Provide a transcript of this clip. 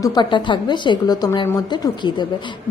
দুপাট্টা থাকবে সেগুলো তোমরা এর মধ্যে ঢুকিয়ে দেবে।